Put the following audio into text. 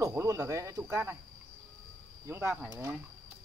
Đổ luôn cả cái trụ cát này. Chúng ta phải.